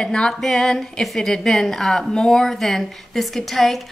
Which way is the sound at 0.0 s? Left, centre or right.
Centre.